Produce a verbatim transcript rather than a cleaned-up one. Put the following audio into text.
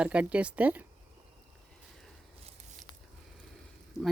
Cut చేస్తే.